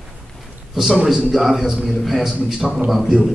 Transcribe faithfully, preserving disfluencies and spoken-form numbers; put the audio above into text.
For some reason, God has me in the past weeks talking about building.